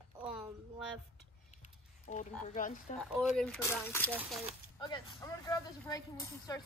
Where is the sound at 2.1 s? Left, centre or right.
Left.